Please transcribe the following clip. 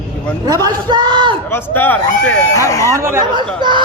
Rebel star అంతే. మోహన్ బాబు.